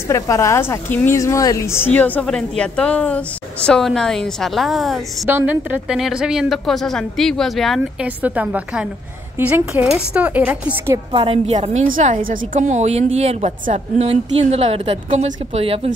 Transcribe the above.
Preparadas aquí mismo, delicioso frente a todos. Zona de ensaladas, donde entretenerse viendo cosas antiguas. Vean esto tan bacano. Dicen que esto era que es que para enviar mensajes, así como hoy en día el WhatsApp. No entiendo la verdad cómo es que podía funcionar.